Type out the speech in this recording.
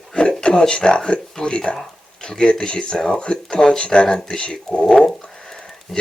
흩어지다, 흩뿌리다 두 개의 뜻이 있어요. 흩어지다란 뜻이 있고.